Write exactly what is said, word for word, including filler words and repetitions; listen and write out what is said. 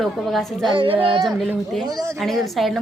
लोक बघा असे जमलेले होते आणि साईडला.